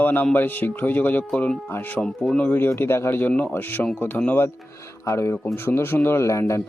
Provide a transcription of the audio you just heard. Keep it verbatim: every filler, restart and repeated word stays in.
দেওয়া নাম্বারে শীঘ্রই যোগাযোগ করুন। আর সম্পূর্ণ ভিডিওটি দেখার জন্য অসংখ্য ধন্যবাদ। আর এরকম সুন্দর সুন্দর ল্যান্ড অ্যান্ড।